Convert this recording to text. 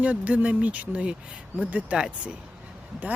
Динамічної медитації.